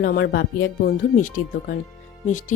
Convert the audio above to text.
আমার বাপির এক বন্ধুর মিষ্টির দোকান। মিষ্টি।